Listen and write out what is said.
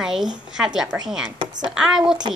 have the upper hand. So I will teach.